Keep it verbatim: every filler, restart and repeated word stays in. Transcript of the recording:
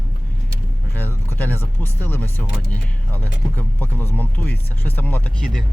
Вже котельня запустили ми сьогодні, але поки, поки воно змонтується, щось там воно так їде.